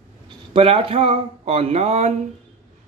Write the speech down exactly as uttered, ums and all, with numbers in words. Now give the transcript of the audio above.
Paratha or naan.